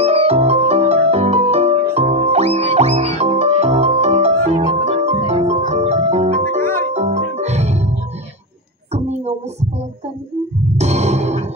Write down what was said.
Kamingaw mo sa payag karon.